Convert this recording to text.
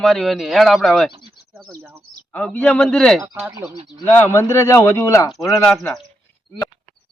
મારી હોય નહીં. હેડ આપણે હવે બીજા મંદિરે. ના, મંદિરે જાવ હજુ ઓલા ભોળાનાથના.